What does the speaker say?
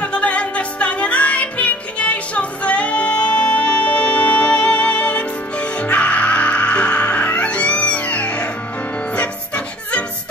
Pewno będę w stanie najpiękniejszą z zemst. Zemsta, zemsta.